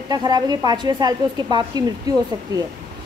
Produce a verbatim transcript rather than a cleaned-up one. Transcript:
इतना खराब है कि पाँचवें साल पे उसके बाप की मृत्यु हो सकती है।